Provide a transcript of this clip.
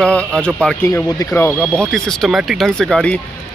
जो पार्किंग है वो दिख रहा होगा। बहुत ही सिस्टमेटिक ढंग से गाड़ी